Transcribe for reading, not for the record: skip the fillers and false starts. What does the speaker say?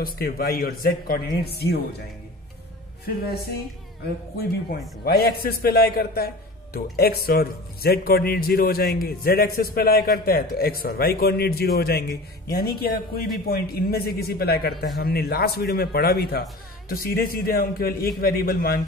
उसके y और z coordinate zero हो जाएंगे। फिर वैसे ही अगर कोई भी point y axis पे लाई करता है तो x और z coordinate zero हो जाएंगे, z axis पे लाई करता है तो x और y coordinate zero हो जाएंगे। यानी कि अगर कोई भी पॉइंट इनमें से किसी पे लाई करता है, हमने लास्ट वीडियो में पढ़ा भी था, तो सीधे सीधे हम केवल एक वेरिएबल मान।